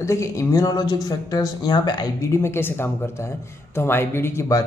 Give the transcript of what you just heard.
देखिए immunologic factors यहाँ पे आईबीडी में कैसे काम करता है, तो हम आईबीडी की बात